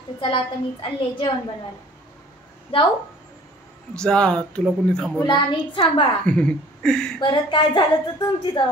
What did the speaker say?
तर चला, आता मी चालले जेवण बनवायला. जाऊ? जा, तुला कोणी थांबवलं? तुला नीट सांभाळा, परत काय झालं तर तुमची.